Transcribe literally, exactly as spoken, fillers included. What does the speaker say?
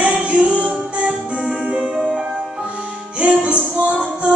You met me, it was one of those.